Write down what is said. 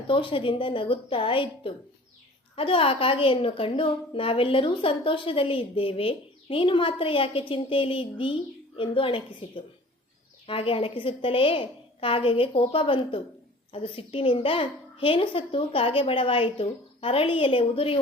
ಸಂತೋಷದಿಂದ ನಗುತ್ತಾ ಇತ್ತು. ಅದು ಆ ಕಾಗೆಯನ್ನು ಕಂಡು, ನಾವೆಲ್ಲರೂ ಸಂತೋಷದಲ್ಲಿ ಇದ್ದೇವೆ, ನೀನು ಮಾತ್ರ ಯಾಕೆ ಚಿಂತೆಯಲ್ಲಿ ಇದ್ದೀ ಎಂದು ಅಣಕಿಸಿತು. ಹಾಗೆ ಅಣಕಿಸುತ್ತಲೇ ಕಾಗೆಗೆ ಕೋಪ ಬಂತು. ಅದು ಸಿಟ್ಟಿನಿಂದ, ಹೇನು ಸತ್ತು ಕಾಗೆ ಬಡವಾಯಿತು, ಅರಳಿ ಎಲೆ ಉದುರಿ.